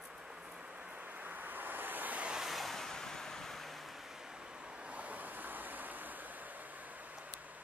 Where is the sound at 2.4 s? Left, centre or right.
Centre.